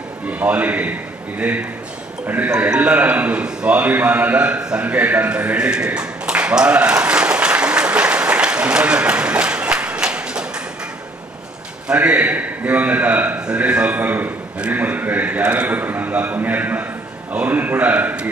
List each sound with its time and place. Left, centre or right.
0.3 s a man's voice: right
4.8 s a man's voice: right
5.7 s applause: right
11.9 s a man's voice: right
15.8 s a man's voice: right